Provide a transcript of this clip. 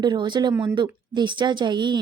రోజుల ముందు డిశ్చార్జ్ అయ్యి.